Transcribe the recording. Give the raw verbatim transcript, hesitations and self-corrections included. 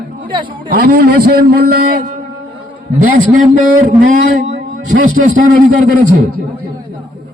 আবুল হোসেন মোল্লা, batch number নয়, ষষ্ঠ স্থান অধিকার করেছে।